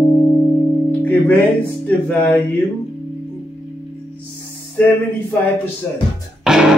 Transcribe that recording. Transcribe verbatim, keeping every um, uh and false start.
Okay, raise the volume seventy-five percent.